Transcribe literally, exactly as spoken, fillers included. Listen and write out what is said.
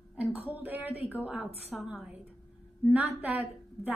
And cold air, they go outside. Not that